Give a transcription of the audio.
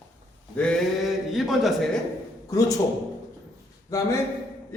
네, 1번 자세. 그렇죠. 그 다음에.